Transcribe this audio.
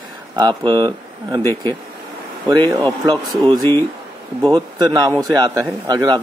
आप देखें। और ये ऑफ्लॉक्स ओजी बहुत नामों से आता है। अगर आप